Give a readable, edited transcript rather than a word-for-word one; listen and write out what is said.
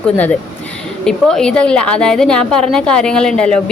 ഇപ്പോൾ ഇതല്ല, അതായത് ഞാൻ പറഞ്ഞ കാര്യങ്ങളുണ്ടല്ലോ.